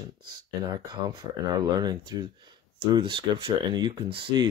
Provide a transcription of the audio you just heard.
In our comfort and our learning through the scripture. And you can see